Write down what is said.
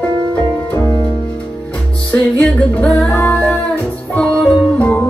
Save your goodbyes for the morning.